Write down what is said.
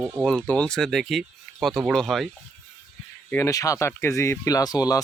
ওল তুলছে, দেখি কত বড় হয়। এখানে 7-8 কেজি প্লাস ওল।